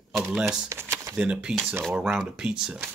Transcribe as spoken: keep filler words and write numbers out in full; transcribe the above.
of less than a pizza or around a pizza.